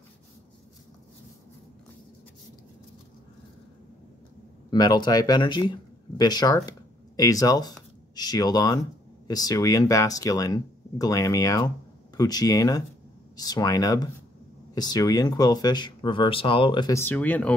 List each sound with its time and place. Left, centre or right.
4.6 s speech: centre